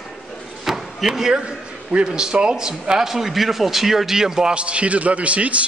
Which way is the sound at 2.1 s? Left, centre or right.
Right.